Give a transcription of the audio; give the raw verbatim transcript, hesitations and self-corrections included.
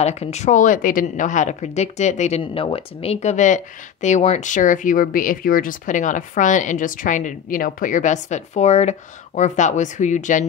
To control it. They didn't know how to predict it. They didn't know what to make of it. They weren't sure if you were be, if you were just putting on a front and just trying to, you know, put your best foot forward, or if that was who you genuinely